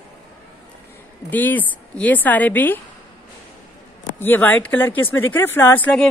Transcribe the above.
These, ये सारे भी, ये व्हाइट कलर के इसमें दिख रहे फ्लावर्स लगे।